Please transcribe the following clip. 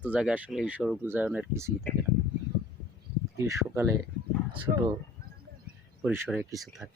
জায়গায় আসলে এই সবুজায়নের কিছুই থাকে না, গ্রীষ্মকালে ছোট পরিসরে কিছু থাকে।